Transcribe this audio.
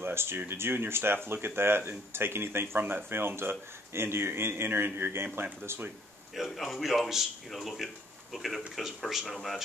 Last year. Did you and your staff look at that and take anything from that film to enter into your game plan for this week? Yeah, I mean, we always, look at it because of personnel matchups.